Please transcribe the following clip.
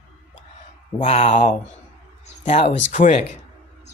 Wow, that was quick.